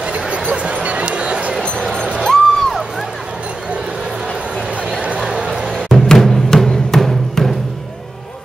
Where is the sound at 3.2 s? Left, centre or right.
Right.